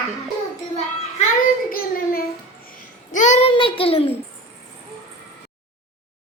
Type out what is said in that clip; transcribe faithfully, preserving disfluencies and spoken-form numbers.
तुला हळूच केलं मी, जोरात नाही केलं मी.